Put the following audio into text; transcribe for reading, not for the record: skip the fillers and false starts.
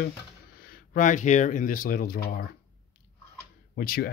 Right here in this little drawer, which you